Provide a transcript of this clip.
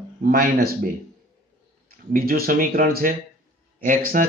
Minus 2. બીજું સમીકરણ છે એક્સના.